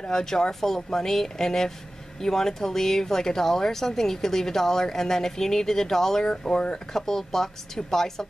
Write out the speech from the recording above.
A jar full of money, and if you wanted to leave like a dollar or something, you could leave a dollar, and then if you needed a dollar or a couple of bucks to buy something